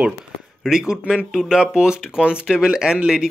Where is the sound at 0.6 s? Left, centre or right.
Centre.